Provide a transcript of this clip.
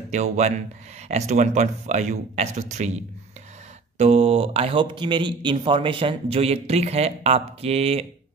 सकते हो 1:1.5 :3। तो I hope कि मेरी इंफॉर्मेशन जो ये ट्रिक है आपके।